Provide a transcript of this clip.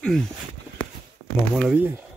Bon, à mon avis,